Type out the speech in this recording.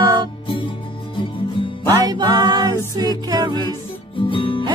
Bye bye, sweet Carries.